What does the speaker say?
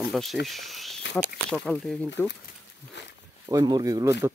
আমরা সেই সাত সকাল থেকে কিন্তু ওই মুরগিগুলো।